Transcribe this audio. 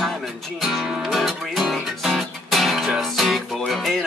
Time and jeans you will release. Just seek for your inner.